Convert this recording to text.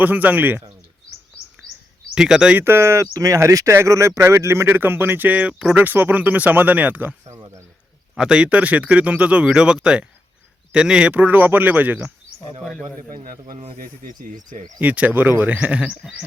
पासून चांगली आहे. चांगली. ठीक. आता इथं तुम्ही हरिष्ट ॲग्रोलाईफ प्रायव्हेट लिमिटेड कंपनीचे प्रोडक्ट्स वापरून तुम्ही समाधानी आहात का? समाधान आहे. आता इतर शेतकरी तुमचा जो व्हिडिओ बघताय, त्यांनी हे प्रोडक्ट वापरले पाहिजे का? वापरले पाहिजे ना, पण मग ज्याची त्याची इच्छा आहे. इच्छा आहे, बरोबर आहे.